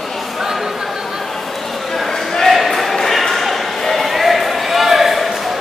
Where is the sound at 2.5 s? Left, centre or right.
Centre.